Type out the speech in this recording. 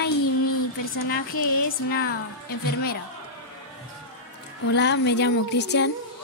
Y mi personaje es una enfermera. Hola, me llamo Cristian.